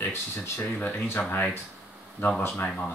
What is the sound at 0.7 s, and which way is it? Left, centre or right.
Speech, left.